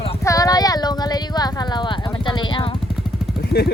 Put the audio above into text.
เธอเราอย่าลงกันเลยดีกว่าค่ะเราอ่ะ มันจะเละเอา